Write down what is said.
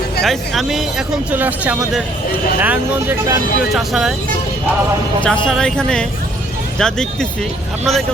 Guys, আমি এখন চলে আসছি আমাদের নারায়ণগঞ্জের প্রাণপ্রিয় চাষাড়ায়। চাষাড়া এখানে যা দেখতেছি আপনাদেরকে।